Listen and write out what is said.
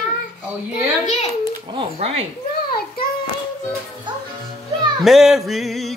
Oh, yeah? Yeah. All right. No, Merry.